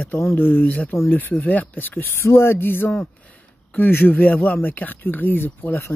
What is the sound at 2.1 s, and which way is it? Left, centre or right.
Speech, left.